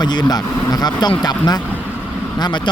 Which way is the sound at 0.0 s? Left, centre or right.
Left.